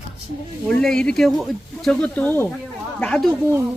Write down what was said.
원래 이렇게 저것도 놔두고.